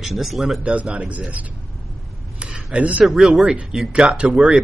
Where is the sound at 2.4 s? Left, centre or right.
Centre.